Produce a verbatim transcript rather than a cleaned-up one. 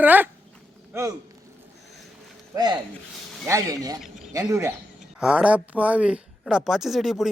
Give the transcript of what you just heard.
ஓ யார் நீ? எந்த ஊரு? அடப்பாவி, எடா பச்சை செடி பிடி.